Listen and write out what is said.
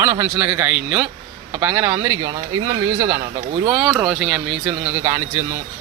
ഓണ ഫംഗ്ഷനൊക്കെ കഴിഞ്ഞു. അപ്പോൾ അങ്ങനെ വന്നിരിക്കുകയാണ്. ഇന്ന് മ്യൂസിയമാണ് കേട്ടോ. ഒരുപാട് പ്രാവശ്യം ഞാൻ മ്യൂസിയം നിങ്ങൾക്ക് കാണിച്ചു തന്നു.